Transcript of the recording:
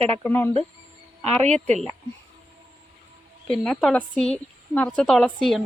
കിടക്കണോണ്ട് അറിയത്തില്ല. പിന്നെ തുളസി, നിറച്ച് തുളസിയുണ്ട്.